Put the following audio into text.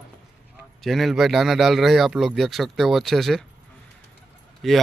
जेनिल भाई दाना डाल रहे हैं, आप लोग देख सकते हो अच्छे से। ये।